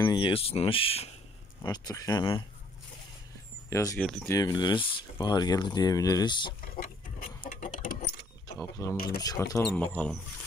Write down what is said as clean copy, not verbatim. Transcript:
İyi ısınmış. Artık yani yaz geldi diyebiliriz. Bahar geldi diyebiliriz. Tavuklarımızı bir çıkartalım bakalım.